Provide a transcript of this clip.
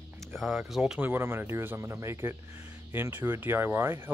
Because ultimately what I'm going to do is I'm going to make it into a DIY